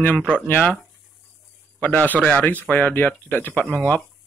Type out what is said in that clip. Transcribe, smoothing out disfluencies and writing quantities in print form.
Menyemprotnya pada sore hari supaya dia tidak cepat menguap.